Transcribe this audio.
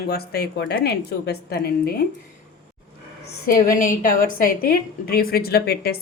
వస్తాయి కూడా నేను చూపిస్తానండి. 7-8 అవర్స్ అయితే డీప్ ఫ్రిడ్జ్లో పెట్టేసి.